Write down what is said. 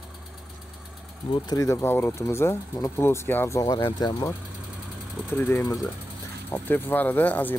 Bu 3D поворот imiz, buni плоский arzon varianti ham bor. Bu 3D'imiz. Hop, tepa farada ozgina.